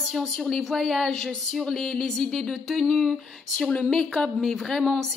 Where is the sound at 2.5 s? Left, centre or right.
Centre.